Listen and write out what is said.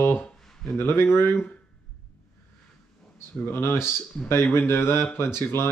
In the living room. So we've got a nice bay window there, plenty of light.